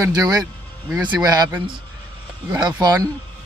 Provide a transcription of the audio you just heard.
Gonna do it. We're gonna see what happens. We're gonna have fun.